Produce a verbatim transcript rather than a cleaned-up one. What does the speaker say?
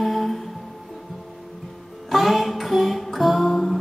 I could go.